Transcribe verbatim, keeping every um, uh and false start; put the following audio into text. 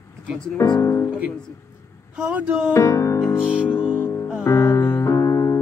Continue. What's, what Okay. do you want to say? Although Èṣù alẹ́.